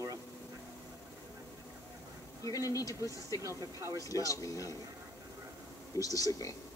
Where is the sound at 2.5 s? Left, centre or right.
Left.